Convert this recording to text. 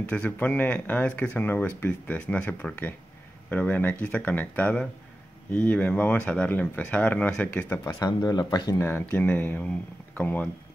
Se supone, es que es un nuevo Speedtest, no sé por qué. Pero vean, aquí está conectado. Y ven, vamos a darle a empezar, no sé qué está pasando. La página tiene como